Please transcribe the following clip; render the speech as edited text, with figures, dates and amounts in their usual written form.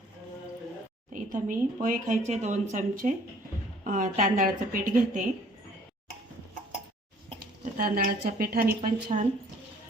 इथं मी पोहे खायचे 2 चमचे तांदळाचं पीठ घेते. तर तांदळाच्या पिठाने पण छान.